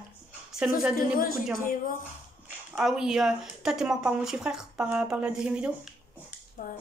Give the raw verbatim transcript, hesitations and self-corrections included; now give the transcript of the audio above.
Ça nous a donné beaucoup de diamants. Ah oui, euh, toi t'es mort par mon petit frère, par, par la deuxième vidéo. Ouais.